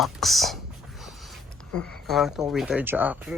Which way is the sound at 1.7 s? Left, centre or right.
Centre.